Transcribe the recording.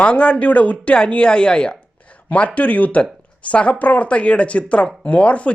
മാങ്ങാണ്ടിയുടെ ഉറ്റ അനുയായിയായ മറ്റൊരു യൂത്തൻ സഹപ്രവർത്തകയുടെ ചിത്രം മോർഫ്